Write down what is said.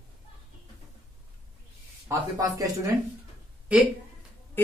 आपके पास क्या स्टूडेंट, एक।